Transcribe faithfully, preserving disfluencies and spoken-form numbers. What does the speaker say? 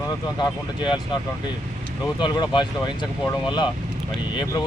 పునరావృతం కాకుండా చేయాల్సినటువంటి ప్రభుత్వాలు కూడా బాధ్యత వహించకపోవడం వల్ల మరి ఏ ప్రభుత్వం.